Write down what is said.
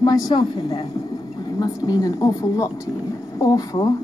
Myself in there. It must mean an awful lot to you. Awful.